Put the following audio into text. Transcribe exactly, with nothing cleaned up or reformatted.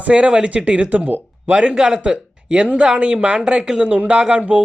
കസേര വലിച്ചിട്ട് ഇരുത്തുമ്പോൾ വരും കാലത്ത് എന്താണ് ഈ മാൻഡ്രേക്കിൽ നിന്ന് ഉണ്ടാകാൻ പോകുന്നത്?